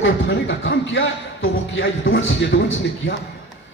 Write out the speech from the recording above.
उठाने का काम किया तो वो किया यदुवंश ने किया।